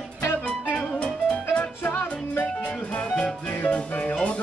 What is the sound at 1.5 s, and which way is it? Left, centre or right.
Music, left.